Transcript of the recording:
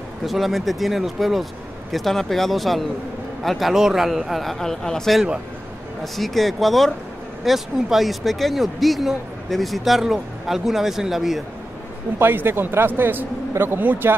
Que solamente tienen los pueblos que están apegados al calor, a la selva. Así que Ecuador es un país pequeño, digno de visitarlo alguna vez en la vida. Un país de contrastes, pero con mucha